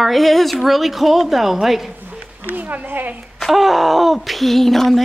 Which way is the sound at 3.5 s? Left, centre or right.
Centre.